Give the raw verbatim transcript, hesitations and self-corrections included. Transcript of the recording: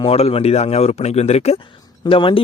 Model வண்டி தாங்க விற்பனைக்கு வந்திருக்கு. இந்த வண்டி.